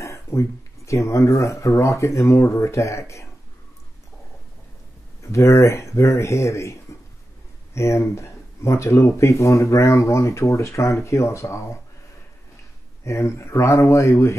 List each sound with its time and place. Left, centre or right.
0.0 s speech: left
5.2 s speech: left
13.0 s speech: left